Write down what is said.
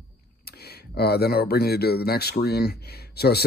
Then it'll bring you to the next screen. So it